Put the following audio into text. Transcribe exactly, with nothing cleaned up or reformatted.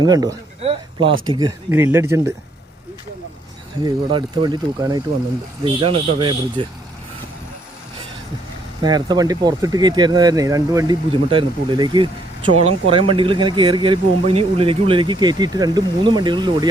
കണ്ടോ, പ്ലാസ്റ്റിക് ഗ്രില്ലടിച്ചിട്ടുണ്ട്. ഇവിടെ അടുത്ത വണ്ടി തൂക്കാനായിട്ട് വന്നിട്ടുണ്ട്. ഇത് ഇതാണ് കേട്ടോ വേ ബ്രിഡ്ജ്. നേരത്തെ വണ്ടി പുറത്തിട്ട് കയറ്റിയായിരുന്ന കാരണേ രണ്ട് വണ്ടി ബുദ്ധിമുട്ടായിരുന്നു. ഇപ്പോൾ ഉള്ളിലേക്ക് ചോളം കുറേ വണ്ടികൾ ഇങ്ങനെ കയറി കയറി പോകുമ്പോൾ ഇനി ഉള്ളിലേക്ക് ഉള്ളിലേക്ക് കയറ്റിയിട്ട് രണ്ട് മൂന്ന് വണ്ടികൾ ലോഡ്.